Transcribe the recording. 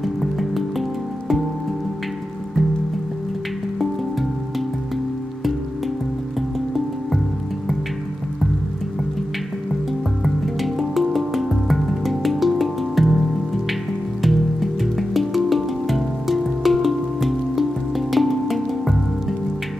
(no speech)